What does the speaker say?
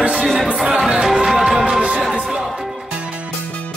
Silnie på stranden. Jag drömde om en kändisskap.